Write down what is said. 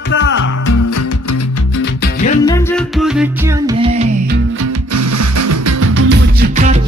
என் நெஞ்சில் புது டியூனே. மூச்சு.